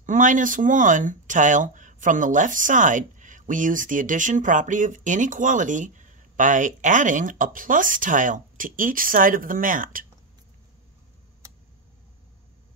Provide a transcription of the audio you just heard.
minus 1 tile from the left side, we use the addition property of inequality by adding a plus tile to each side of the mat.